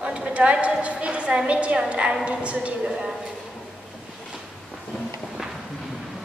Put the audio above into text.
Und bedeutet: Friede sei mit dir und allen, die zu dir gehören.